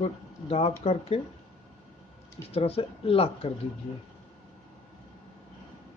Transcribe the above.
दाब करके इस तरह से लॉक कर दीजिए।